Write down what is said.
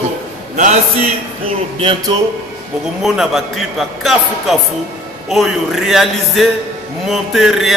Nasi pour bientôt bokomona baclip ya kafu kafu oyo réalisé, monté.